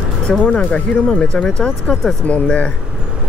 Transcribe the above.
今日なんか昼間めちゃめちゃ暑かったですもんね。